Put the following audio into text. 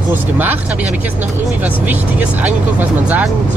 Groß gemacht? Habe ich gestern noch irgendwie was Wichtiges angeguckt, was man sagen